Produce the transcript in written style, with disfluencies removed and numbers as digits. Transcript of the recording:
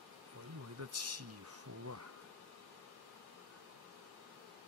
微微的起伏啊。